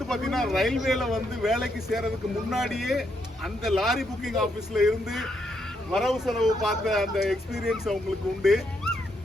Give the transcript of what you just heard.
பார்த்தீங்கன்னா ரயில்வேல வந்து வேலைக்கு சேர்றதுக்கு முன்னாடியே அந்த லாரி புக்கிங் ஆஃபீஸ்ல இருந்து வரவு செலவு பார்த்த அந்த எக்ஸ்பீரியன்ஸ் அவங்களுக்கு உண்டு.